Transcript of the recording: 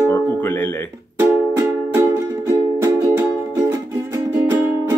Or ukulele.